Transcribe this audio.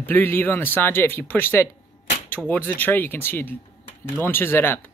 Blue lever on the side here, if you push that towards the tray, you can see it launches it up.